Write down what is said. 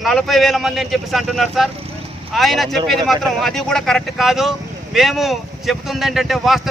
40,000 మంది అని చెప్పేసి అంటున్నారు సార్. ఆయన చెప్పేది మాత్రం అది కూడా కరెక్ట్ కాదు. మేము చెబుతుంది ఏంటంటే వాస్తవ.